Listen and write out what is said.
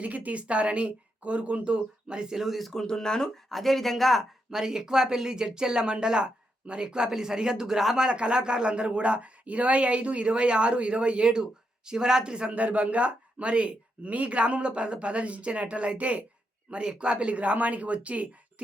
వెలికి తీస్తారని కోరుకుంటూ మరి సెలవు తీసుకుంటున్నాను. అదేవిధంగా మరి ఎక్వాపల్లి జడ్చర్ల మండల మరి ఎక్వాపల్లి సరిహద్దు గ్రామాల కళాకారులందరూ కూడా 25, 26, 27 శివరాత్రి సందర్భంగా మరి మీ గ్రామంలో ప్రదర్శించినట్లయితే మరి ఎక్వాపల్లి గ్రామానికి వచ్చి.